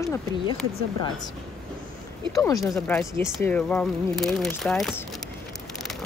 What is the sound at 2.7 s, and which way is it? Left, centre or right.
Speech, centre.